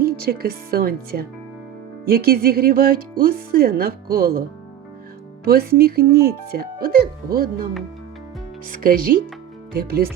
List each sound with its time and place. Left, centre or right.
0.0 s speech: right
5.5 s speech: right
8.7 s speech: right